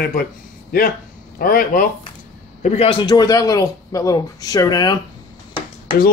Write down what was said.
But yeah, all right. Well, hope you guys enjoyed that little showdown. There's a